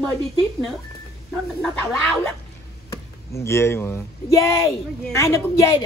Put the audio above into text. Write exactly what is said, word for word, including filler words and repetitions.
Mời đi tiếp nữa. Nó nó tào lao lắm. Dê mà. Dê, ai nó cũng dê.